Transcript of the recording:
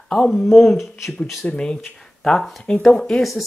Há um monte de tipo de semente, tá? Então, esses